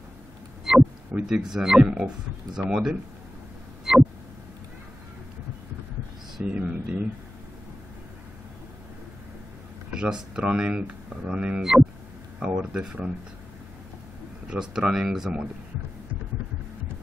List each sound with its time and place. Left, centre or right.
0.7 s a sound: centre
1.1 s speech: centre
3.9 s a sound: centre
6.4 s speech: centre
9.8 s speech: centre
14.5 s speech: centre